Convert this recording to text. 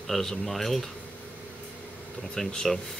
As a mild? Don't think so.